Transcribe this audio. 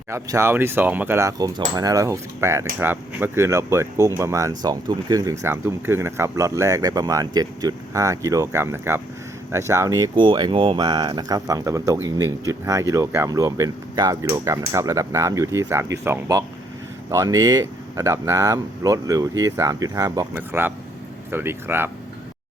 ครับเช้าวันที่ 2 มกราคม 2568 นะครับ เมื่อคืนเราเปิดกุ้งประมาณ 2 ทุ่มครึ่งถึง 3 ทุ่มครึ่งนะครับล็อตแรกได้ประมาณ 7.5 กิโลกรัมนะครับ และเช้านี้กู้ไอโง่มานะครับ ฝั่งตะวันตกอีก 1.5 กิโลกรัมรวมเป็น 9 กิโลกรัมนะครับ ระดับน้ำอยู่ที่ 3.2 บล็อก ตอนนี้ระดับน้ำลดอยู่ที่ 3.5 บล็อกนะครับ สวัสดีครับ